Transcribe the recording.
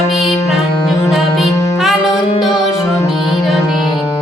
প্রাণ জুড়াবি আনন্দ সমীরণে।